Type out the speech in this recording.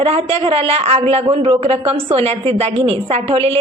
राहत्या घराला आग लागून रोख रक्कम, सोन्याचे दागिने, साठवलेले.